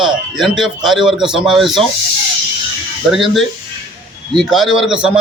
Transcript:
NTF కార్యవర్గ సమావేశం జరిగింది. ఈ కార్యవర్గ